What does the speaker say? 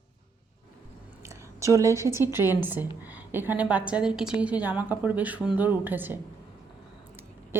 চলে এসেছি ট্রেন্ডসে। এখানে বাচ্চাদের কিছু কিছু জামা কাপড় বেশ সুন্দর উঠেছে।